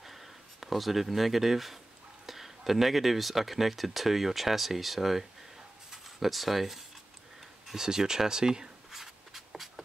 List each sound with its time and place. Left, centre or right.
0.0 s speech: centre
5.9 s a sound: centre
7.6 s speech: centre
8.9 s writing: centre